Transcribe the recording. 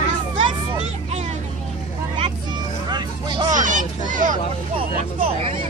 Let's the animal. That's you.